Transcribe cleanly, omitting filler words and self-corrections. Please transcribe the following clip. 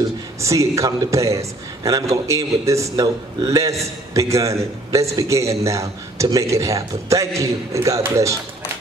See it come to pass. And I'm going to end with this note. Let's begin it. Let's begin now to make it happen. Thank you, and God bless you.